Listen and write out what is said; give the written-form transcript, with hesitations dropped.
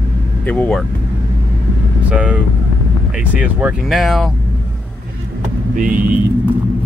It will work. So AC is working now. The